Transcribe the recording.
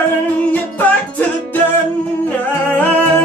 Get back to the den.